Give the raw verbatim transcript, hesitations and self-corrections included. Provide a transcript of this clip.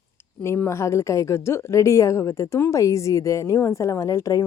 ನಿಮ್ಮ ಹಾಗಲಕಾಯಿ ಗೊಜ್ಜು ರೆಡಿಯಾಗಿ ಹೋಗುತ್ತೆ. ತುಂಬ ಈಸಿ ಇದೆ. ನೀವು ಒಂದ್ಸಲ ಮನೇಲಿ ಟ್ರೈ.